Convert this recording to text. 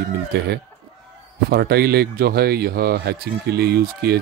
मिलते हैं। Fertile egg जो है यह हैचिंग के लिए यूज़ किए।